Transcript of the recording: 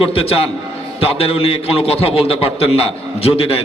করতে চান, তাদেরও নিয়ে কোনো কথা বলতে পারতেন না যদি না।